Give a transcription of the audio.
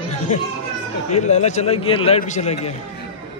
ये लाला चला गया, लाइट भी चला गया।